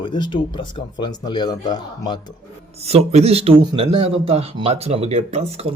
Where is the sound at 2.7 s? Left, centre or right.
Right.